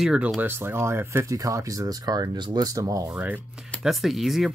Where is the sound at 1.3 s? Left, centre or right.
Right.